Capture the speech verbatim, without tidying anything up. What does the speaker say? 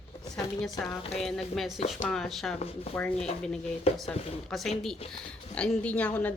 Sabi niya sa akin, nag-message pa nga siya before niya ibinigay ito. Sabi niya, kasi hindi, hindi niya ako na.